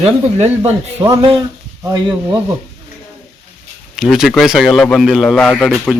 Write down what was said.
ರೆಂಬೆಗಳು ಎಲ್ಲಿ ಬಂತು ಸ್ವಾಮಿ? ಅಯ್ಯೋ ಹೋಗು. ನೀವು ಚಿಕ್ಕ ವಯಸ್ಸಾಗೆಲ್ಲ ಬಂದಿಲ್ಲಲ್ಲ, ಆಟಾಡಿ ಪೂಜೆ.